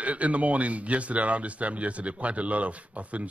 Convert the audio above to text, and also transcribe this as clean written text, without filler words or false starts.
In the morning yesterday, around this time yesterday, quite a lot of things.